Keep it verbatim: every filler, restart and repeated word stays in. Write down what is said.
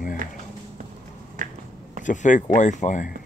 Man. It's a fake Wi-Fi.